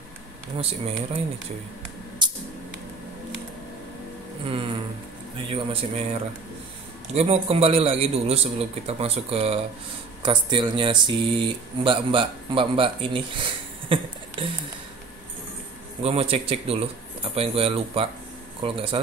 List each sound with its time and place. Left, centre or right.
0.6 s speech: right
2.2 s a sound: centre
5.5 s speech: right
7.2 s speech: right
16.0 s speech: right